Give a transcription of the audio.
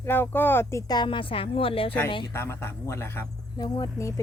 เราก็ติดตามมา3 งวดแล้วใช่ไหม ติดตามมา3 งวดแล้วครับ แล้วงวดนี้เป็น